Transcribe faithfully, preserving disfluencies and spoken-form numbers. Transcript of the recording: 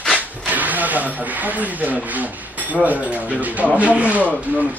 이렇게 하다가 자주 파손이 돼가지고 그래서. 안 먹는 거 너는.